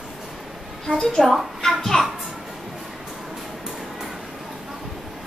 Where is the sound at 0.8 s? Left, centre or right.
Centre.